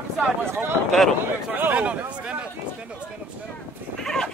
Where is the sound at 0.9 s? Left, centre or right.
Centre.